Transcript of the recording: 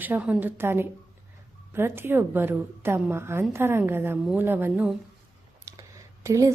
ಹೊಂದುತ್ತಾನೆ. ಪ್ರತಿಯೊಬ್ಬರೂ ತಮ್ಮ ಅಂತರಂಗದ ಮೂಲವನ್ನು ತಿಳಿದ.